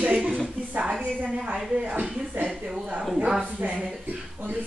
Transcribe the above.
Die Sage ist eine halbe A4-Seite oder auch höchstens eine. Und es